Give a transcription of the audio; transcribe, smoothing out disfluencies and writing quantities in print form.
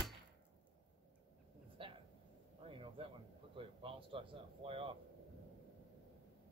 That, I don't even know if that one quickly bounced off, it's not fly off.